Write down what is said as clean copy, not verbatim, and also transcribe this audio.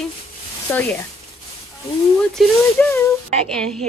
So yeah. What did I do? Back in here.